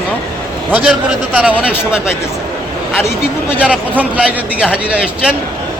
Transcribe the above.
হজের পরে তো তারা অনেক সময় পাইতেছে। আর ইতিপূর্বে যারা প্রথম ফ্লাইটের দিকে হাজিরা এসছেন,